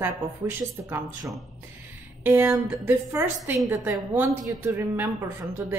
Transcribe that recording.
Type of wishes to come true. And the first thing that I want you to remember from today's